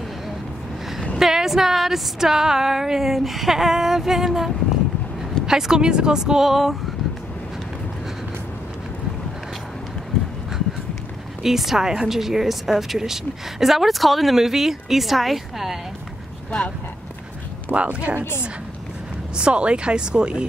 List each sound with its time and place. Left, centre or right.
1.1 s a sound: centre
11.4 s a woman's voice: centre
17.7 s speech: right
19.3 s speech: right